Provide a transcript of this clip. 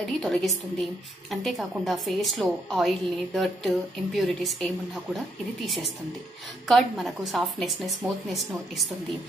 తొలగిస్తుంది. అంతేకాకుండా ఫేస్లో ఆయిల్ని, డర్ట్, ఇంప్యూరిటీస్ ఏమున్నా కూడా ఇది తీసేస్తుంది. కర్డ్ మనకు సాఫ్ట్నెస్ని, స్మూత్నెస్ను ఇస్తుంది.